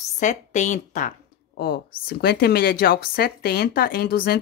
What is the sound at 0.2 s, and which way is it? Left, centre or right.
A woman's voice, left.